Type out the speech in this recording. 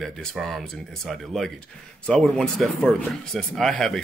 That there's firearms inside their luggage. So I went one step further. Since I have a